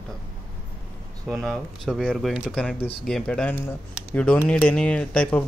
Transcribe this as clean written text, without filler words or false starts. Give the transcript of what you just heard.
So now we are going to connect this gamepad, and you don't need any type of